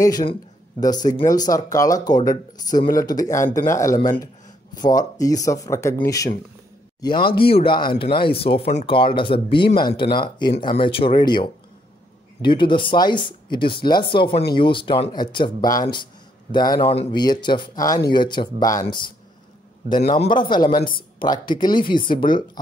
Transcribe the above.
The signals are color-coded similar to the antenna element for ease of recognition. Yagi-Uda antenna is often called as a beam antenna in amateur radio. Due to the size, it is less often used on HF bands than on VHF and UHF bands. The number of elements practically feasible